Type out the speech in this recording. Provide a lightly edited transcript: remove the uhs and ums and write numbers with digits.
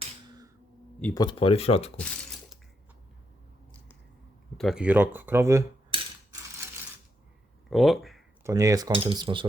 I podpory w środku. Tu jakiś rok krowy. O, to nie jest content.